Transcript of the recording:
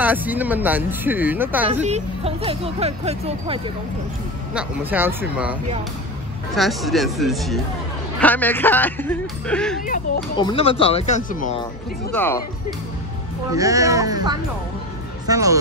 大溪那么难去，那当然是从这里坐快捷公车去。那我们现在要去吗？不要。现在10:47，还没开。我们那么早来干什么？不知道。我们目标是3楼。 3楼。